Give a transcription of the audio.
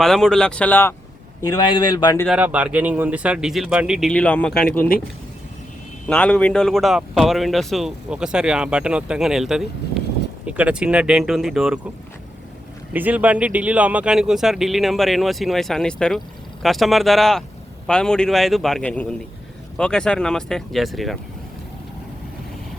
13,25,000 బండి ధర, బార్గెనింగ్ ఉంది సార్. డీజిల్ బండి ఢిల్లీలో అమ్మకానికి ఉంది. నాలుగు విండోలు కూడా పవర్ విండోస్, ఒకసారి ఆ బటన్ ఒత్తంగానే వెళ్తుంది. ఇక్కడ చిన్న డెంట్ ఉంది డోర్కు. డీజిల్ బండి ఢిల్లీలో అమ్మకానికి ఉంది sir. Delhi number, NOC, invoice అన్ని ఇస్తారు. కస్టమర్ ధర 13.25, బార్గెనింగ్ ఉంది. ఓకే సార్, నమస్తే, జై శ్రీరామ్.